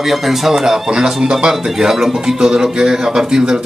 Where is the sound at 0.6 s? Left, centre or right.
Right.